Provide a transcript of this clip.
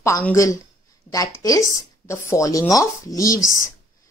Pangal, that is the falling of leaves.